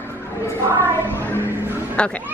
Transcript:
Okay.